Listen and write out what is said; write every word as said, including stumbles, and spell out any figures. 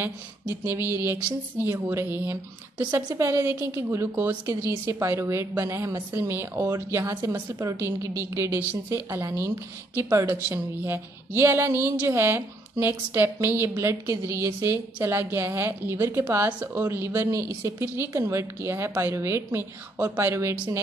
जितने भी ये रिएक्शंस ये हो रहे हैं। तो सबसे पहले देखें कि ग्लूकोज के ज़रिए से पायरुवेट बना है मसल में और यहाँ से मसल प्रोटीन की डिग्रेडेशन से अलानिन की प्रोडक्शन हुई है। ये अलानिन जो है नेक्स्ट स्टेप में ये ब्लड के ज़रिए से चला गया है लीवर के पास और लीवर ने इसे फिर रिकन्वर्ट किया है पायरुवेट में और पायरुवेट से।